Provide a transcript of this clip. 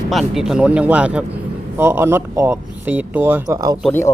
บ้านติดถนนยังว่าครับ พอเอาน็อตออก 4 ตัวก็เอาตัวนี้ออก